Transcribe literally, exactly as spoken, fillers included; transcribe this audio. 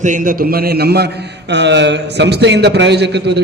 ಸಂಸ್ಥೆಯಿಂದ ತುಂಬಾನೇ ನಮ್ಮ ಆ, ಸಂಸ್ಥೆಯಿಂದ ಪ್ರಾಯೋಜಕತ್ವದ.